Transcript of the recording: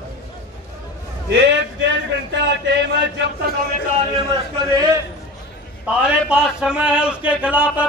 1-1.5 घंटा टाइम है, जब तक हमें विमर्श करे, तारे पास समय है, उसके खिलाफ।